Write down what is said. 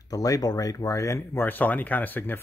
The label rate where I saw any kind of significant.